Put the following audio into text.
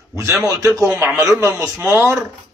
وزي ما قلت لكم هم عملوا لنا المسمار.